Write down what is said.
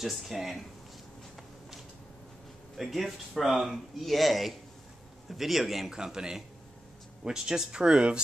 Just came. A gift from EA, the video game company, which just proves